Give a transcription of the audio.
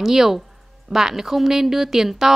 Nhiều. Bạn không nên đưa tiền to.